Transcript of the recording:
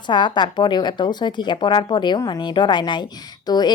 তারপরেও এত উঁচু থেকে পড়ার পরেও মানে ডরায় নাই। তো।